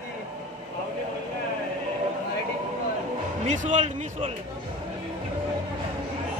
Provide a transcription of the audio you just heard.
Miss World, Miss World.